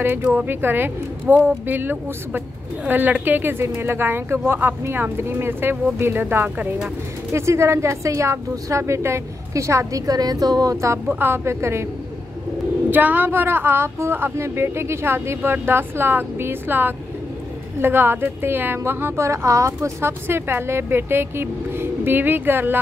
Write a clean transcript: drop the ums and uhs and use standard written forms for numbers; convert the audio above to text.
जो भी करें, वो बिल उस लड़के के ज़िम्मे लगाएं कि वो अपनी आमदनी में से वो बिल अदा करेगा। इसी तरह जैसे ही आप दूसरा बेटा की शादी करें तो वो तब आप करें। जहाँ पर आप अपने बेटे की शादी पर 10 लाख 20 लाख लगा देते हैं, वहाँ पर आप सबसे पहले बेटे की बीवी घर।